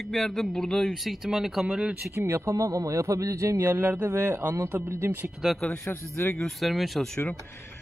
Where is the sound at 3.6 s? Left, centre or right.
Right.